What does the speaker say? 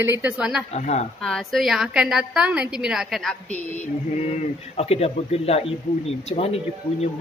The latest one lah. So yang akan datang nanti Mira akan update. Okey, dah bergelar ibu ni. Macam mana you punya